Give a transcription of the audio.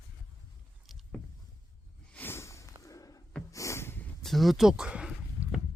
저쪽.